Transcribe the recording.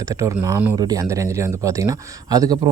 கிட்டத்தட்ட ஒரு 400 அடி அந்த ரேஞ்சிலே வந்து பார்த்திங்கன்னா அதுக்கப்புறம்.